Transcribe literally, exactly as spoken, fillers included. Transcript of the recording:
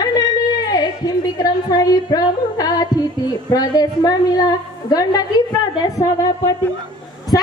माननीय खिम विक्रम शाही प्रमुख अतिथि, प्रदेश मामिला गण्डकी प्रदेश सभापति।